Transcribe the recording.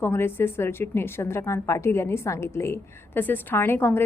काँग्रेसचे सरचिटणीस चंद्रकांत पाटील यांनी सांगितले. तसेच ठाणे काँग्रेस.